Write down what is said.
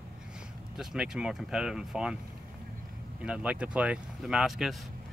Just makes it more competitive and fun. You know, I'd like to play Damascus.